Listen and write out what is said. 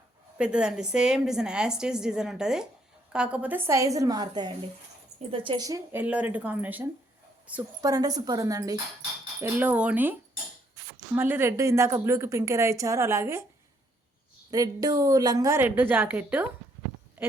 పెద్దదండి. Same design, as it is design ఉంటుంది, కాకపోతే సైజులు మారుతాయండి. ఇది వచ్చేసి yellow red combination. Super అంటే సూపర్ ఉందండి. ఎల్లో ఓణి, మళ్ళీ రెడ్, ఇందాక బ్లూకి పింక్ ఎలా ఇచ్చారు, అలాగే రెడ్ లంగా, రెడ్ జాకెట్.